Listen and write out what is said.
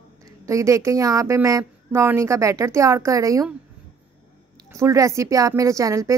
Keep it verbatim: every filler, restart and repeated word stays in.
तो ये देखें, यहाँ पे मैं ब्राउनी का बैटर तैयार कर रही हूँ। फुल रेसिपी आप मेरे चैनल पे।